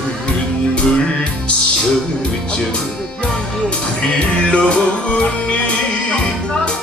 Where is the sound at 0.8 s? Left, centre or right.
Left.